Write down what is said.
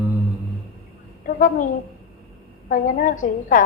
ม แล้วก็มี พญานาคสีขาว